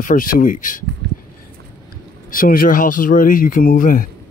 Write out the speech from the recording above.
The first 2 weeks. As soon as your house is ready, you can move in.